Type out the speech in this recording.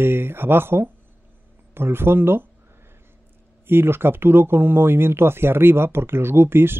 Abajo, por el fondo, y los capturo con un movimiento hacia arriba porque los guppies